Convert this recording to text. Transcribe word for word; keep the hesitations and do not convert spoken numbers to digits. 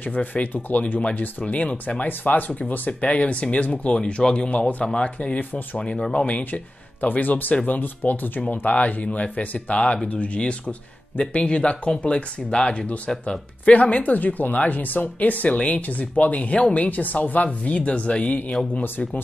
Tiver feito o clone de uma distro Linux, é mais fácil que você pegue esse mesmo clone, jogue em uma outra máquina e ele funcione normalmente, talvez observando os pontos de montagem no F S Tab dos discos, depende da complexidade do setup. Ferramentas de clonagem são excelentes e podem realmente salvar vidas aí em algumas circunstâncias.